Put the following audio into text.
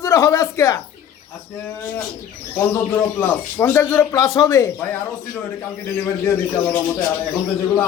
জোড়া হবে আজকে? আজকে 50 জোড়া প্লাস। 50 জোড়া প্লাস হবে। ভাই, আরো ছিল, এটা কালকে ডেলিভারি দিয়ে দিচ্ছি আল্লাহর রহমতে। আর এখন তো যেগুলো।